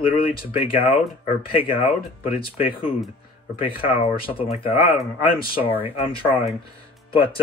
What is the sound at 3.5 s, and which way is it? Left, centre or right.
Speech, centre.